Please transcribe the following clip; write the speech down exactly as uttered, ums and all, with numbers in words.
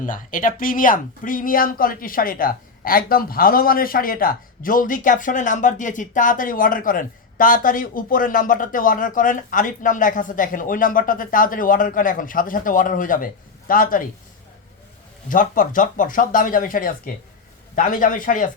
না, এটা premium premium কোয়ালিটির শাড়ি, এটা একদম ভালো মানের শাড়ি। এটা জলদি ক্যাপশনে নাম্বার দিয়েছি, তাড়াতাড়ি অর্ডার করেন, তাড়াতাড়ি উপরের নাম্বারটাতে অর্ডার করেন। আরিফ নাম লেখা আছে দেখেন, ওই নাম্বারটাতে তাড়াতাড়ি অর্ডার করেন, এখন সাথে সাথে অর্ডার হয়ে যাবে, তাড়াতাড়ি ঝটপট ঝটপট। সব দামি দামি শাড়ি আজকে, দামি দামি শাড়ি আজকে।